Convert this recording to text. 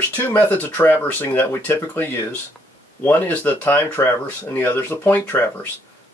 There's two methods of traversing that we typically use. One is the time traverse and the other is the point traverse.